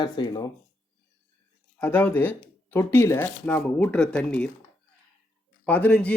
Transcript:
செய்யணும். அதாவது தொட்டியில் நாம் ஊற்றுற தண்ணீர் 15.